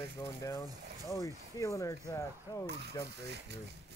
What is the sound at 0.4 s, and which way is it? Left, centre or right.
Speech, centre.